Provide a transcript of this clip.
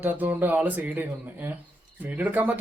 പറ്റാത്തതുകൊണ്ട് ആള് സൈഡ് നിന്ന്. വീഡിയോ എടുക്കാൻ.